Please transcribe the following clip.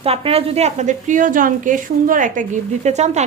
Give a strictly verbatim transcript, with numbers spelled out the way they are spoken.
তো আপনারা যদি আপনাদের প্রিয়জনকে সুন্দর একটা গিফট দিতে চান, তাহলে।